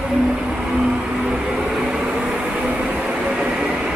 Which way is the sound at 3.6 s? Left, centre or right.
Centre.